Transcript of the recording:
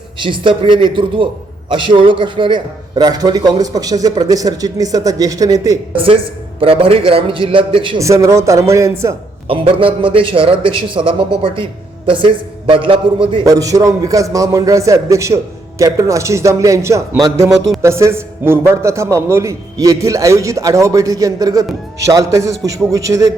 शिस्तप्रिय नेतृत्व अशी ओळख असणाऱ्या राष्ट्रवादी काँग्रेस पक्षाचे प्रदेश सरचिटणीस तथा ज्येष्ठ नेते तसेच प्रभारी ग्रामीण जिल्हाध्यक्ष किसनराव तारमळे यांचा अंबरनाथमध्ये शहराध्यक्ष सदाबाबा पाटील तसेच बदलापूरमध्ये परशुराम विकास महामंडळाचे अध्यक्ष कॅप्टन आशिष दामले यांच्या माध्यमातून तसेच मुरबाड तथा मामनोली येथील आयोजित आढावा बैठकीअंतर्गत शाल तसेच पुष्पगुच्छ देत.